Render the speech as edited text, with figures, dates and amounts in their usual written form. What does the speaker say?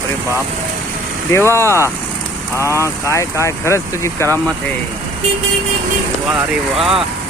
अरे बाप देवा, हा काय काय खरंच तुझी करामत आहे. वा अरे वा.